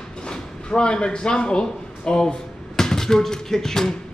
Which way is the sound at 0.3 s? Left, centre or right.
Left.